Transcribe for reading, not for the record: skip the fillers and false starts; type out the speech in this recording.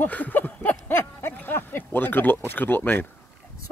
What does good luck? What's good luck mean?